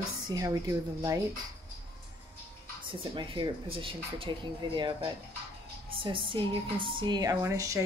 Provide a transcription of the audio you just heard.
See how we do with the light. This isn't my favorite position for taking video, but so see, you can see, I want to show